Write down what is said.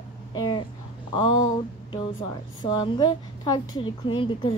All those are. So I'm gonna talk to the queen because